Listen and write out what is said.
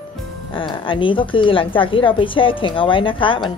อันนี้ก็คือหลังจากที่เราไปแช่แข็งเอาไว้นะคะมัน